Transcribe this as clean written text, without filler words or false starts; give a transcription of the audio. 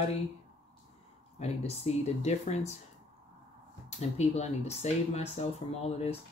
I need to see the difference in people. I need to save myself from all of this.